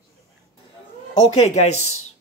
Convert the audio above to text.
Okay, guys.